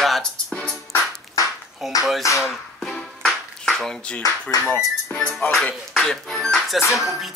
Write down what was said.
God. Homeboys on Strong G Primo. Okay, yeah. It's a simple beat.